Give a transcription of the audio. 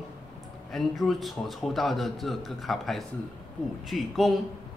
Andrew 所抽到的这个卡牌是不惧攻。